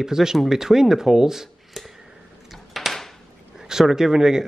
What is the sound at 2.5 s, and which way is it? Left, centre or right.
Door, centre.